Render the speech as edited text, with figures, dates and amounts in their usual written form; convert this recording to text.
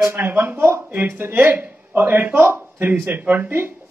करना है 1 को 8 से 8 और 8 को 3 से 20।